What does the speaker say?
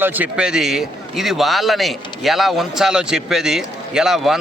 చెప్పేది, ఇది వాళ్ళని ఎలా ఉంచాలో చెప్పేది, ఎలా.